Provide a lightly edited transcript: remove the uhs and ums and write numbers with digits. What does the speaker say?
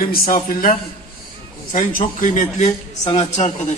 Misafirler, sayın çok kıymetli sanatçı arkadaşlar.